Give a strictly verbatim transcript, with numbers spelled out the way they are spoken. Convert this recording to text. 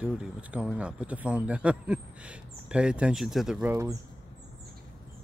Duty, what's going on? Put the phone down. Pay attention to the road.